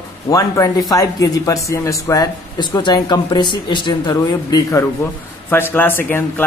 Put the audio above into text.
125 kg per cm square। यसको चाहिँ compressive स्ट्रेन्थहरू यो ब्रिकहरूको first class, second class.